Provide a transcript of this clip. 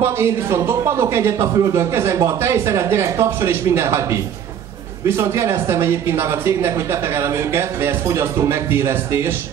Én viszont dobbanok egyet a földön, kezembe a tejszelet, gyerek tapsol és minden happy. Viszont jeleztem egyébként már a cégnek, hogy beperelem őket, mert ez fogyasztó megtévesztés.